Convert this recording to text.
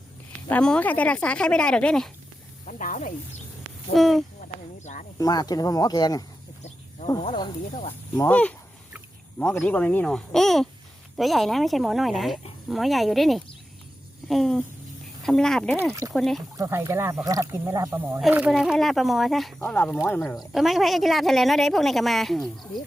ปลาหมอค่ะจะรักษาใครไม่ได้ดอกเด้อเนี่ย มันดาวหน่อย อืม มันไม่มีปลานี่ มากินปลาหมอแกง หมอระวังดีเขาว่ะ หมอก็ดีกว่าไม่มีเนาะ อืมตัวใหญ่นะไม่ใช่หมอน้อยนะหมอใหญ่อยู่ด้วยนี่อืมทำลาบเด้อทุกคนเลย ใครจะลาบบอกลาบกินไม่ลาบปลาหมอ เออคนละให้ลาบปลาหมอซะ เอาลาบปลาหมอนี่มันอร่อย เออไม่ก็จะลาบทะเลเนาะได้พวกไหนก็มา อืม